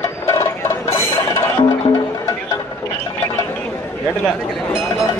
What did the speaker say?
കേട്ടില്ല.